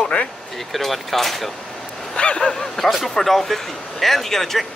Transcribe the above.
Right? You could have went to Costco. Costco for $1.50, and you get a drink.